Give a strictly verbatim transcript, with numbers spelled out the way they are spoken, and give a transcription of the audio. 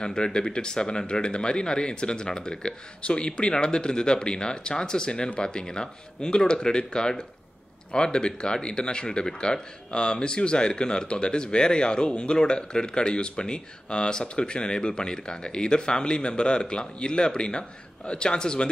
hundred debited seven hundred இந்த மாதிரி நிறைய இன்சிடென்ட்ஸ் நடந்திருக்கு. ஸோ இப்படி நடந்துட்டு இருந்தது அப்படின்னா சான்சஸ் என்னன்னு பார்த்தீங்கன்னா உங்களோட credit card or debit card, international debit card misuse ஆயிருக்குன்னு அர்த்தம். That is வேற யாரோ உங்களோட கிரெடிட் கார்டை யூஸ் பண்ணி சப்ஸ்கிரிப்ஷன் எனேபிள் பண்ணியிருக்காங்க. எய்தர் ஃபேமிலி மெம்பராக இருக்கலாம், இல்லை அப்படின்னா சான்சஸ் வந்து.